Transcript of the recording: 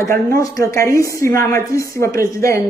Dal nostro carissimo, amatissimo presidente.